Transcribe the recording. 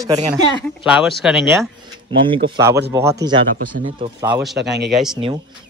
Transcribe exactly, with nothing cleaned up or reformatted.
करेंगे ना, फ्लावर्स करेंगे। मम्मी को फ्लावर्स बहुत ही ज़्यादा पसंद है, तो फ्लावर्स लगाएंगे गाइस न्यू।